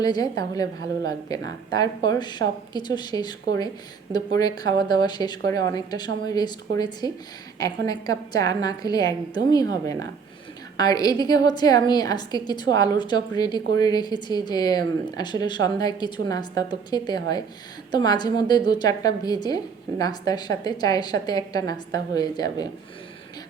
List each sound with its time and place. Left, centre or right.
0.0 s a woman's voice: centre